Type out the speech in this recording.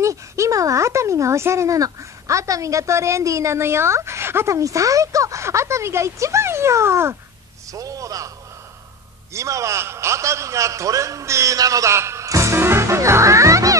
に今は熱海がおしゃれなの。熱海がトレンディーなのよ。熱海最高。熱海が一番よ。そうだ、今は熱海がトレンディーなのだ。なに。